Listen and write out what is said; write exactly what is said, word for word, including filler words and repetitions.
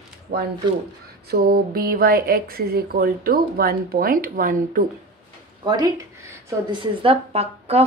One two. So B Y X is equal to one point one two. Got it? So this is the Pakka.